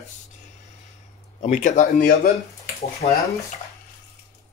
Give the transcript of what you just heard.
And we get that in the oven. Wash my hands.